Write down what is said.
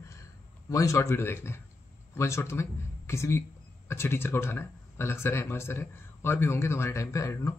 One shot video देखने हैं। One shot तुम्हें किसी भी अच्छे टीचर का उठाना है, अलग सर है, MR sir है, और भी होंगे तुम्हारे टाइम पे, I don't know.